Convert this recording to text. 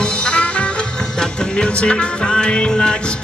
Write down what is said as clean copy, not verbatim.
That the music flying like.